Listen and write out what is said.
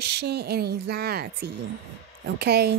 And anxiety, okay?